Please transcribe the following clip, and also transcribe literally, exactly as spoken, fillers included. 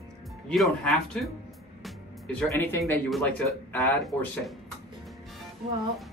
You don't have to. Is there anything that you would like to add or say? Well,